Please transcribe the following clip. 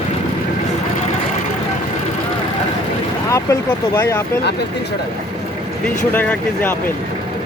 Apple কত ভাই? Apple? Apple 300 টাকা। 300 টাকা কেজি আপেল।